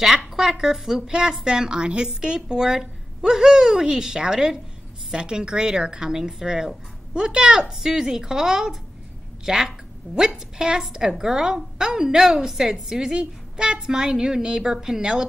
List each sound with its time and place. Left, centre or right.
0.0 s speech: centre